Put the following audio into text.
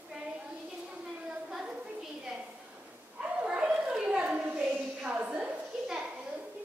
Ready? You can have my little cousin for Jesus. Eleanor, I didn't know you had a new baby cousin. He's not new. He's